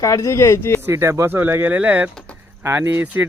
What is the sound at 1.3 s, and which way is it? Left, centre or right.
Speech, right.